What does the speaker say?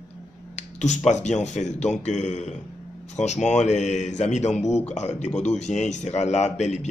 Tout se passe bien en fait. Donc, franchement, les amis d'Hambourg, Debordo vient, il sera là bel et bien.